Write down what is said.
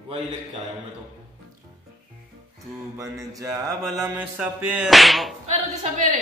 वही लिख के आया हूँ मैं तो। तू बन जा बलम सपेरो। अरे सपेरे।